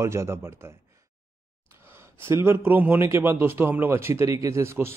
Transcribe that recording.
और ज़्यादा बढ़ता है। सिल्वर क्रोम होने के बाद दोस्तों हम लोग अच्छी तरीके से इसको